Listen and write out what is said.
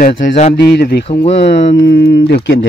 Thời gian đi thì vì không có điều kiện để.